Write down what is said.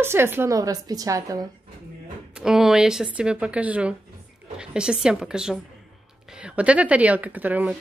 Что я слонов распечатала? О, я сейчас тебе покажу. Я сейчас всем покажу. Вот эта тарелка, которую мы